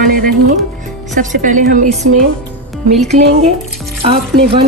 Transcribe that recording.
रही। सबसे पहले हम इसमें मिल्क लेंगे। आपने 1